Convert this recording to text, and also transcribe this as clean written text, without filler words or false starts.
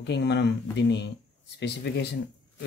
Okay, ఇంక మనం దీన్ని స్పెసిఫికేషన్.